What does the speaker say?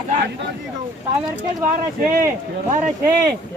सागरकेच 1200, 1200.